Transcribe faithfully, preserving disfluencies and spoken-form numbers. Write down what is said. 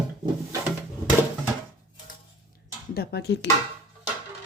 Dhapa khichdi.